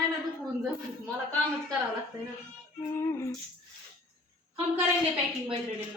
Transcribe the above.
नाही ना दुखवून जमत, मला कामच करावं लागतंय ना. हम करेंगे पॅकिंग मैत्रिणींना.